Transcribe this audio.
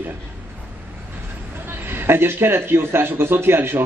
Egyes keretkiosztások a szociálisan.